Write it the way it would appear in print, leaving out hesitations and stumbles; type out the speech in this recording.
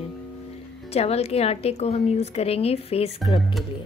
चावल के आटे को हम यूज़ करेंगे फेस स्क्रब के लिए।